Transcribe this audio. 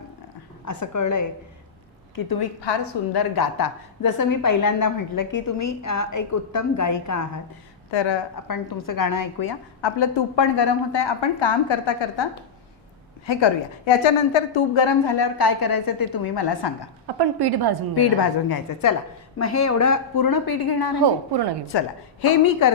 असं कळलंय की तुम्ही फार सुंदर गाता. जसं मी पहिल्यांदा म्हटलं की तुम्ही एक उत्तम गायिका आहात. तर आपण तुमचं गाणं ऐकूया. आपलं तूप पण गरम होत आहे. आपण काम करता करता हे करूया. याच्यानंतर तूप गरम झाल्यावर काय करायचं ते तुम्ही मला सांगा. आपण पीठ भाजून घेणार. पीठ भाजून घ्यायचं. चला मग, हे एवढं पूर्ण पीठ घेणार आहे? हो, पूर्ण घेऊ. चला, हे मी.